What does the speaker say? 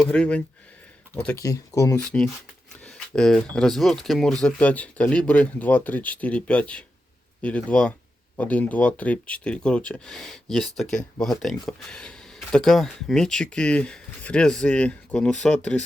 Гривень. Отакі конусні. Розвертки Морзе 5, калібри 2, 3, 4, 5 или 2, 1, 2, 3, 4. Коротше, є таке багатенько. Така метчики, фрези, конуса.